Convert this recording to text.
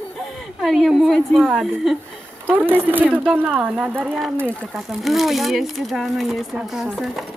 Are emoții. Torta este pentru doamna Ana, dar ea nu este acasă. Nu este, da, nu este acasă.